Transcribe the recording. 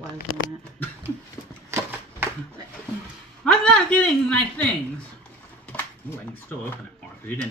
Wasn't. I'm not getting my things. Ooh, I can still open it more because you didn't.